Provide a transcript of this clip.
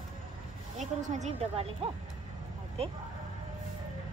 एक और उसमें जीभ दबा ले है। ओके।